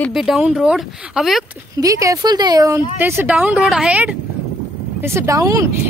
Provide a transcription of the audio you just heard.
Will be down road. Avyukt, be careful. There's a down road ahead. There's a down.